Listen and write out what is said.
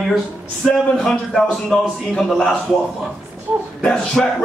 Years, $700,000 income the last 12 months. That's track.